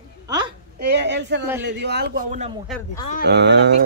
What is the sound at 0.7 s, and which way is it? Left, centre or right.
A man's voice, right.